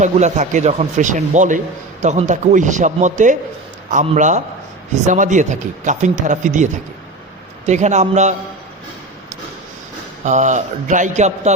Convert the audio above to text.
গুলা থাকে, যখন পেশেন্ট বলে তখন তাকে ওই হিসাব মতে আমরা হিজামা দিয়ে থাকি, কাফিং থেরাপি দিয়ে থাকি। তো এখানে আমরা ড্রাই কাপটা